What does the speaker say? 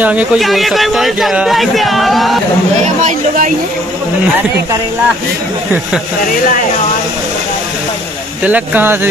आगे कोई बोल सकता है क्या? ये हमारी लुगाई है। अरे करेला करेला है। तिलक कहाँ से?